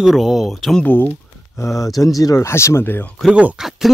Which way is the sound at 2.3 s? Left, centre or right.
Left.